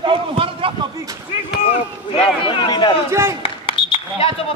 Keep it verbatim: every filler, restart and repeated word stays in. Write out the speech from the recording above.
Bravo, bine!